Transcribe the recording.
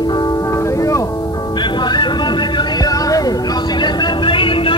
Me parezco al mediodía, los silencios.